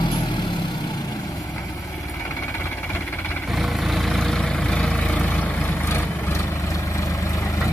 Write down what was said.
(no speech)